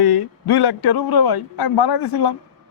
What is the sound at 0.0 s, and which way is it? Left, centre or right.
A man's voice, left.